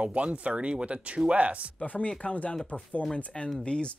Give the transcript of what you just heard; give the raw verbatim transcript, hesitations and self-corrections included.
A one thirty with a two S. But for me, it comes down to performance, and these